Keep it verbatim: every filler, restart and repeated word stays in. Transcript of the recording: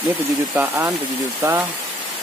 Ini tujuh jutaan, tujuh juta.